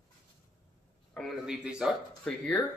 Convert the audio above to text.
I'm gonna leave these up for here.